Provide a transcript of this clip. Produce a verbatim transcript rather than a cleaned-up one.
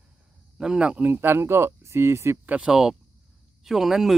น้ำหนักหนึ่งตันก็สี่สิบกระสอบ ช่วงนั้นมือ